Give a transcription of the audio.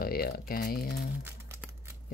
Rồi cái.